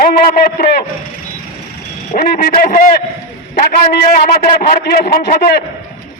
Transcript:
মহুয়া মৈত্র, উনি বিদেশে টাকা নিয়ে আমাদের ভারতীয় সংসদের।